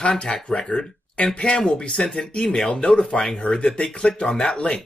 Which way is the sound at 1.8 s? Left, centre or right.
Left.